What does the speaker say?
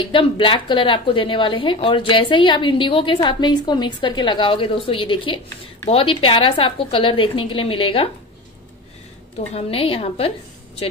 एकदम black colour आपको देने वाले हैं। और जैसे ही आप इंडिगो के साथ में इसको मिक्स करके लगाओगे दोस्तों, ये देखिए बहुत ही प्यारा सा आपको कलर देखने के लिए मिलेगा। तो हमने यहाँ पर